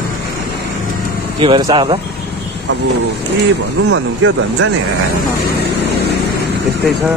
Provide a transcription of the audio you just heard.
के भएर सागर? अब के भनौँ भनौँ के धन्छ नि, त्यस्तै छ।